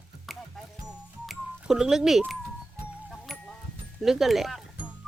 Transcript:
ได้ไปเรื่อย ขุดลึกๆดิ ๆต้องลึกหรอ ลึกกันแหละ กว้าง